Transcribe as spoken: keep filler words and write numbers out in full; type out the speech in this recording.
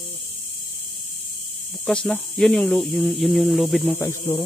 Bukas na. Yun yung, yung, yun yung lubid mga ka-explore.